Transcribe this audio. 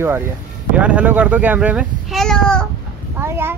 आ रही है। यार हेलो कर दो कैमरे में। हेलो।